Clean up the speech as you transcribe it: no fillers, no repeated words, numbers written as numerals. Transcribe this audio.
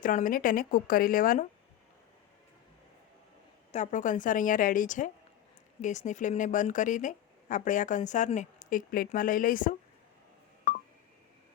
3 minute એને cook કરી લેવાનું. તો આપણો કંસાર અહીંયા રેડી છે. ગેસની ફ્લેમને બંધ કરીને આપણે આ કંસારને એક પ્લેટમાં લઈ લઈશું.